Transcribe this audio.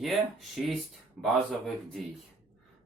Є шість базових дій.